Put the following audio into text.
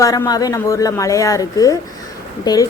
வாரமாகவே நம்ம ஊரில் மழையாக இருக்குது. டெல்டா.